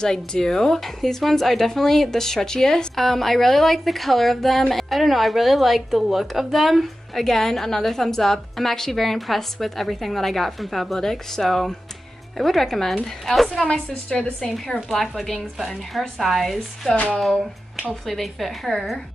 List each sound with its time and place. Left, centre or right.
0.0 s speech: centre
13.7 s a woman's voice: left
14.9 s speech: centre